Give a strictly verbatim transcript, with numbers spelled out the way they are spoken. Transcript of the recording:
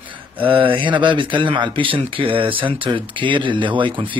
آه، هنا بقى بيتكلم على ال patient centered care اللي هو يكون فيه.